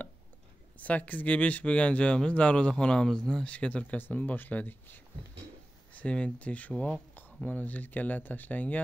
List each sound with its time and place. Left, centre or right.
0.7 s speech: left
5.9 s speech: centre